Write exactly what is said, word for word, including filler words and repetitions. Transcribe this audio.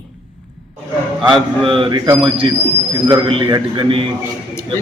आज अ, रिटा मस्जिद, पिंजर गल्ली या ठिकाणी.